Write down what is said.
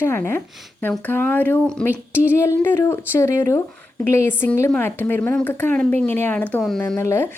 ആണ്. നമുക്ക് ആ ഒരു മെറ്റീരിയലിന്റെ ഒരു ചെറിയൊരു ഗ്ലേസിങ്ങിൽ മാറ്റം വരുമ്പോൾ നമുക്ക് കാണുമ്പോൾ എങ്ങനെയാണ് തോന്നുന്നത് എന്നുള്ളത്.